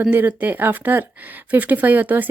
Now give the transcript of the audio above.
ಬಂದಿರುತ್ತೆ ಆಫ್ಟರ್ 55 ಅಥವಾ.